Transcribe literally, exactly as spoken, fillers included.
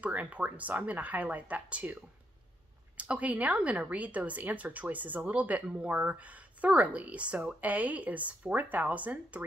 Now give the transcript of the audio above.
Important, so I'm gonna highlight that too. Okay, now I'm gonna read those answer choices a little bit more thoroughly. So A is four thousand three